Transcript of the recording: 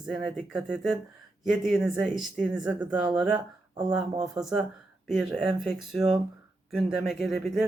Dikkat edin. Yediğinize, içtiğinize gıdalara Allah muhafaza bir enfeksiyon gündeme gelebilir.